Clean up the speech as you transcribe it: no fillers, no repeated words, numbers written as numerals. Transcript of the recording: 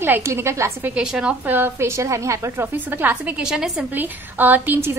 Like clinical classification of facial hemihypertrophy. So the classification is simply तीन चीजें।